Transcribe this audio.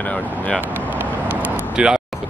Ocean, yeah. Dude, I with